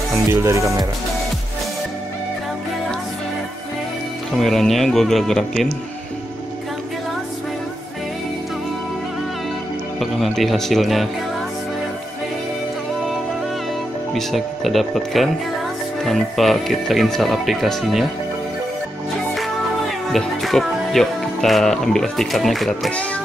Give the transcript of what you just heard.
Ambil dari kamera. Kameranya gue gerak-gerakin. Apakah nanti hasilnya bisa kita dapatkan tanpa kita install aplikasinya? Udah cukup, yuk kita ambil SD cardnya, kita tes.